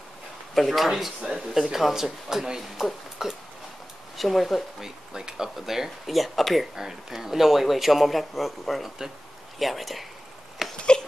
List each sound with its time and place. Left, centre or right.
0.6 s speech: centre
4.8 s speech: centre
10.6 s a sound: centre